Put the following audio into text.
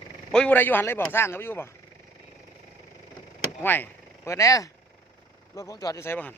บ่มีผู้ใดอยู่หันเลยบ่ สร้างก็บ่อยู่บ่ ห่วย เปิดแน่ รถผมจอดอยู่ไสบ่หัน